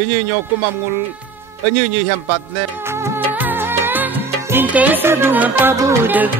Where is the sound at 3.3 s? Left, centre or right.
Right.